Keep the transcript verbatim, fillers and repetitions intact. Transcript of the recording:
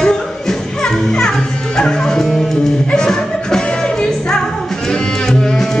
Throw your hat around and try the crazy new sound.